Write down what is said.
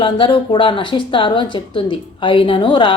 అందరూ కూడా నశిస్తారు అని చెప్తుంది. అయినను.